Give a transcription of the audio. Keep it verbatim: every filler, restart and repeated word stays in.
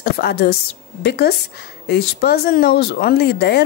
Of others, because each person knows only their